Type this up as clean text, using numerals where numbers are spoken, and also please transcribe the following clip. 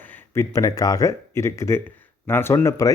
விற்பனைக்காக இருக்குது. நான் சொன்ன ப்ரைஸ்.